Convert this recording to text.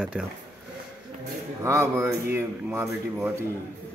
हाँ, ये माँ बेटी बहुत ही।